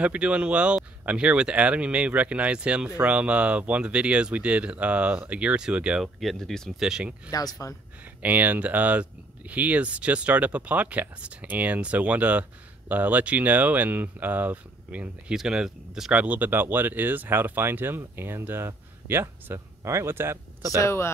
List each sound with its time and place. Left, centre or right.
0.0 s speech: right
6.3 s speech: centre
6.8 s speech: centre
7.2 s speech: left
8.2 s speech: right
15.3 s speech: centre; by 19.6 s right
19.8 s speech: right
20.7 s speech: left